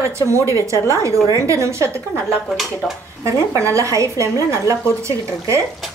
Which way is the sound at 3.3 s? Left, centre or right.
Right.